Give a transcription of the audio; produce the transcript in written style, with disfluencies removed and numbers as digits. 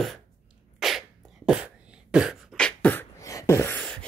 P, K, P, P, K, P.